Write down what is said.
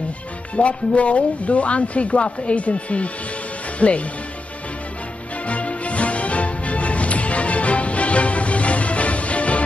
What role do anti-graft agencies play?